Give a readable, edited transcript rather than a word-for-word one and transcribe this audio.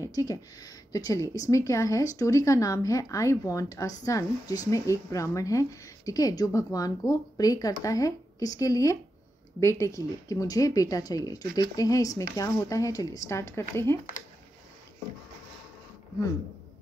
ठीक है, तो चलिए इसमें क्या है, स्टोरी का नाम है I want a सन, जिसमें एक ब्राह्मण है, ठीक है, जो भगवान को प्रे करता है, किसके लिए, बेटे के लिए, कि मुझे बेटा चाहिए। तो देखते हैं इसमें क्या होता है, चलिए स्टार्ट करते हैं।